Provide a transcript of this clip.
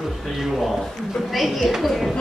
To you all. Thank you.